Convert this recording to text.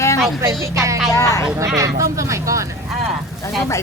ไปตีกับไก่ทอด ต้มสมัยก่อนอะ เออ สมัย